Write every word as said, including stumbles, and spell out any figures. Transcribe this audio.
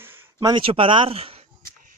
Me han dicho parar.